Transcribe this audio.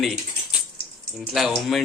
ఇంట్లో హోమ్.